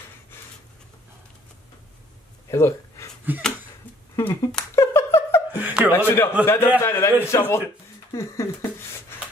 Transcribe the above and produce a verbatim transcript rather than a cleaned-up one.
Hey, look. Here, Actually, no, that doesn't matter. That is shuffle.